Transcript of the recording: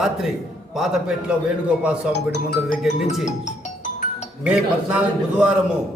రాత్రి పాతపేటలో వేణుగోపాల స్వామి గుడి ముందర దగ్గర నుంచి మే 14 బుధవారము